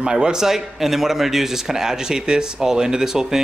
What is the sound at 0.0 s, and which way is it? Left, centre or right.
Speech, right.